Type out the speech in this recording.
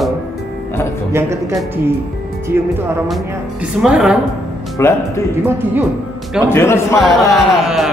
Yang ketika dicium itu aromanya Di Semarang? Belandi. Di Madiun. Madiun Kamu di Semarang.